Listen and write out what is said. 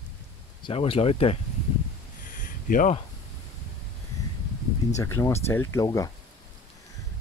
Servus Leute. Ja, unser kleines Zeltlager.